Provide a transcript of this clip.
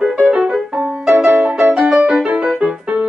(no speech)